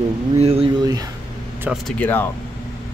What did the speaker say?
Really, really tough to get out.